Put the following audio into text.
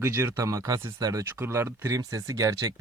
Gıcırtama, kasislerde, çukurlarda trim sesi gerçekleşiyor.